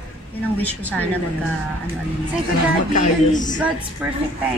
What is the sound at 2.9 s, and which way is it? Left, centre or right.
Speech, left.